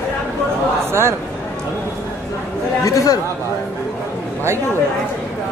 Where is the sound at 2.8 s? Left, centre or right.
Left.